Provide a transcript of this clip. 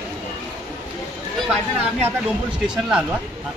Final आम्ही आता डोंबिवली स्टेशनला आलो.